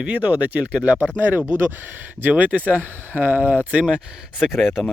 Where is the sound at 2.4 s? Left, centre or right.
Right.